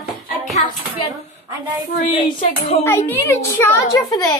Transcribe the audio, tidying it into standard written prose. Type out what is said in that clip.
A Caspian. And I need a charger for this.